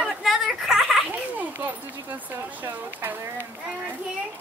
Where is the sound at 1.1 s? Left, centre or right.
Right.